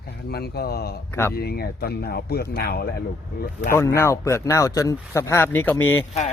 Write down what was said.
การมันก็ ครับ ยังไงต้นหนาวเปลือกหนาวแหละลูก ต้นเน่าเปลือกเน่าจนสภาพนี้ก็มี ใช่